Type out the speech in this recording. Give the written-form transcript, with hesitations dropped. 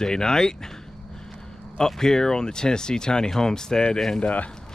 Night up here on the Tennessee Tiny Homestead, and